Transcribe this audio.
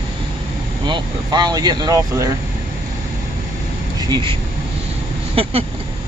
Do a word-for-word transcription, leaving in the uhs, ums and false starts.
Well, they're finally getting it off of there. Sheesh.